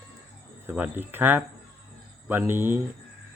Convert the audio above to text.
สวัสดีครับ วันนี้